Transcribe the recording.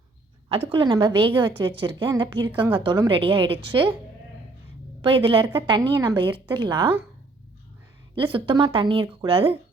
அதுக்குள்ளே நம்ம வேக வச்சு வச்சுருக்க இந்த பீர்க்கங்காய் தோலும் ரெடி ஆகிடுச்சு. இப்போ இதில் இருக்க தண்ணியை நம்ம எடுத்துடலாம். இல்லை சுத்தமாக தண்ணி இருக்கக்கூடாது.